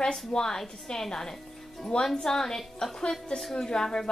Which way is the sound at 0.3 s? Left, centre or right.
Left.